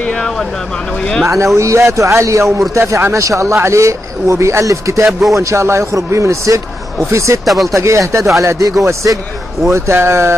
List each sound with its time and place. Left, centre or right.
0.0 s vehicle: centre
1.2 s speech: right
7.4 s speech: centre
7.7 s speech: right